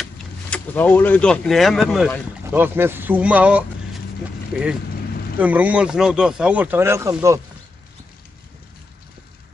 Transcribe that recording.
Sag bol dost, näme mi? Dost men suwma o. Ey, ömrüň bolsun o dost, sag bol, taňryýalkasyn dost.